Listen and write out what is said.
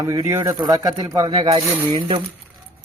വീഡിയോയുടെ തുടക്കത്തിൽ പറഞ്ഞ കാര്യം വീണ്ടും.